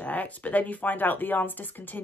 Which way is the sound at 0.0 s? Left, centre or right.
Left.